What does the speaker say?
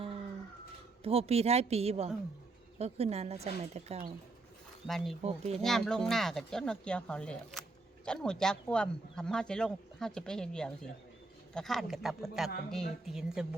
โหปีท้ายปีบ่ ก็คือนั้นละสมัยแต่เก่า บัดนี้ โหปี ยามลงนาก็จนว่าเกี่ยวข้าวแล้ว จนฮู้จักความ คันเฮาสิลง เฮาสิไปเฮ็ดเวียกจั่งซี้ ก็คลานกระตับกระตับก็ดีตีนใส่บ